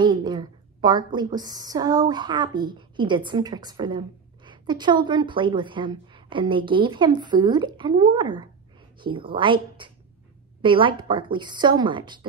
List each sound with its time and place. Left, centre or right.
0.0 s a woman's voice: centre